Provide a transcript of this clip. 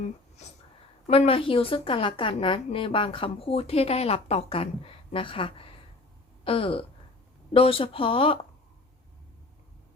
มันมาฮิลซึ่งกันและกันนะ ในบางคำพูดที่ได้รับต่อกันนะคะ เออ โดยเฉพาะ